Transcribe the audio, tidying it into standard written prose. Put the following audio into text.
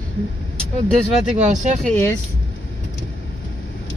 Dus wat ik wil zeggen is.